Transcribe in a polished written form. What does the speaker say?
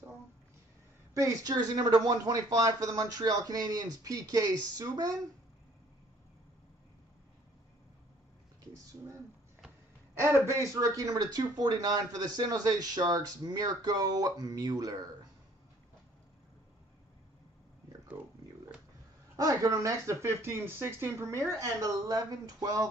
Base jersey number to 125 for the Montreal Canadiens, PK Subban. PK Subban. And a base rookie number to 249 for the San Jose Sharks, Mirco Mueller. Mirco Mueller. All right, coming up next to 15-16 Premier and 11-12.